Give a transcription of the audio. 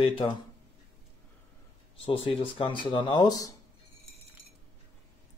Seht ihr. So sieht das Ganze dann aus.